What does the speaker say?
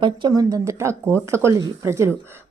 ప్రపంచమందంతటా కోట్ల కొలది ప్రజలు.